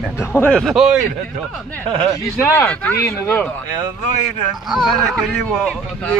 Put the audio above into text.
Εδώ είναι το. Κοιτά, τι είναι εδώ. Εδώ είναι, μου φαίνεται λίγο.